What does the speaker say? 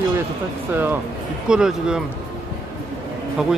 역에 도착했어요. 입구를 지금 가고.